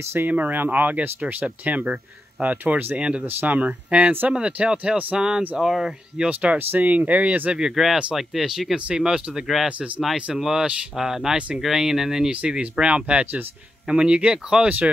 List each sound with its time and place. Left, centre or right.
0.0 s speech: right
0.3 s speech: right
3.3 s speech: right; by 5.9 s centre
6.1 s speech: right
7.5 s speech: centre
10.3 s speech: centre
11.3 s speech: right
11.6 s speech: centre
12.3 s speech: right